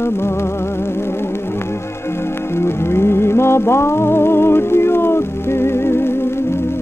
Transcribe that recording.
Am I to dream about your kiss?